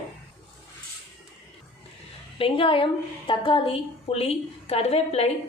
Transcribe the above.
வெங்காயம், தக்காளி, புளி, கருவேப்பிலை.